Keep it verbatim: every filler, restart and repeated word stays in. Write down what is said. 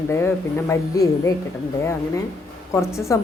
പിന്നെ മല്ലിയില ഇട്ടിട്ടുണ്ട്. അങ്ങനെ കുറച്ച്.